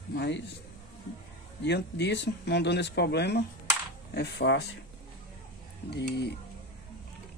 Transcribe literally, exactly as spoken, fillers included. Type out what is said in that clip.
Mas diante disso, não dando esse problema, é fácil de.